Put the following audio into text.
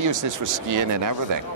Use this for skiing and everything.